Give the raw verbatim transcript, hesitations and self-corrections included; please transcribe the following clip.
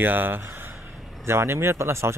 Uh, giá bán niêm yết vẫn là sáu.